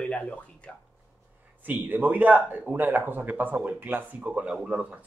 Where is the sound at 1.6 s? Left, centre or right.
Right.